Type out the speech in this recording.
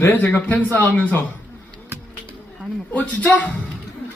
네, 제가 팬싸 하면서. 어, 진짜?